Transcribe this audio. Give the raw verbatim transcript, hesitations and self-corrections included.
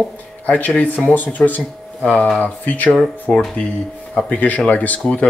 Actually, it's the most interesting uh, feature for the application like a scooter.